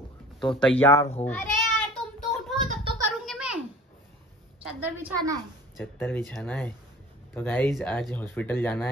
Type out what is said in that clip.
तो तैयार हो। अरे यार तुम तो उठो तब तो करूंगी मैं। चद्दर बिछाना है। चद्दर बिछाना है। तो गाइज आज हॉस्पिटल जाना है।